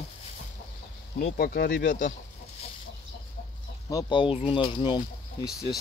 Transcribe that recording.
Но пока, ребята, на паузу нажмем, естественно.